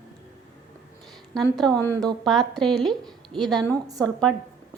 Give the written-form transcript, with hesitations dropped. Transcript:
ನಂತರ ಒಂದು ಪಾತ್ರೆಯಲ್ಲಿ ಇದನ್ನು ಸ್ವಲ್ಪ.